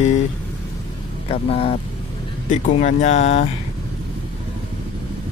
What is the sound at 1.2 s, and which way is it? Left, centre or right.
Speech, centre.